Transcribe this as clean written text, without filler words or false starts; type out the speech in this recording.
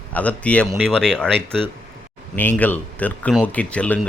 அகத்திய முனிவரை அழைத்து, நீங்கள் தெற்கு நோக்கி செல்லுங்கள்.